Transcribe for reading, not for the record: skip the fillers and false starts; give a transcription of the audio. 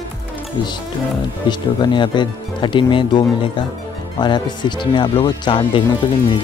Piece token यहाँ पे 13 में 2 मिलेगा और यहाँ पे 16 में आप लोगों को 4 देखने के लिए मिल।